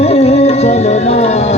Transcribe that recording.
চলো না।